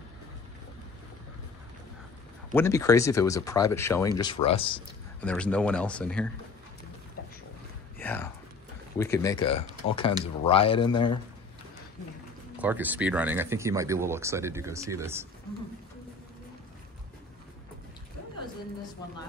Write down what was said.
Wouldn't it be crazy if it was a private showing just for us and there was no one else in here? Special. Yeah. We could make all kinds of riot in there. Clark is speedrunning. I think he might be a little excited to go see this. I was in this one last.